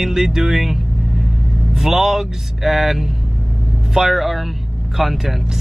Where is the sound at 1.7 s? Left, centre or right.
Centre.